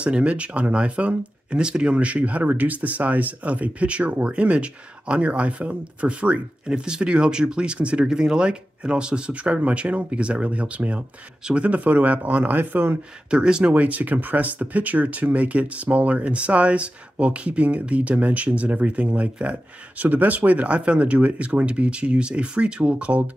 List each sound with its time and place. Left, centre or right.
0.0 s speech: right
13.3 s speech: centre